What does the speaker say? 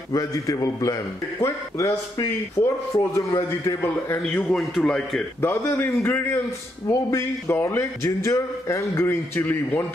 vegetable blend. A quick recipe for frozen vegetable and you're going to like it. The other ingredients will be garlic, ginger and green chili, 1